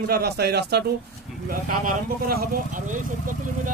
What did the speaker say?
ৰাস্তা, এই ৰাস্তাটো কাম আৰম্ভ কৰা হ'ব। আৰু এই 14 কিলোমিটাৰ।